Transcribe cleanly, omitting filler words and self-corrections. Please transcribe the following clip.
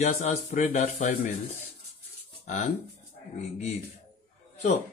Just aspirate that 5 mils and we give. So.